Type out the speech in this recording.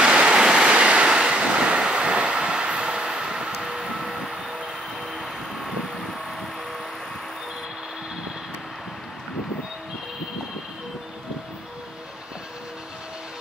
(no speech)